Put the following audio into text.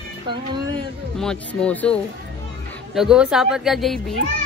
Mga chismoso. Nag-uusapan ka, JB.